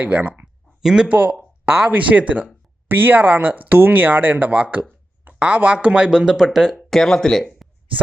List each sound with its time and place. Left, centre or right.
0.0 s speech: right
0.8 s speech: centre
1.0 s speech: right; by 6.7 s centre
6.7 s speech: centre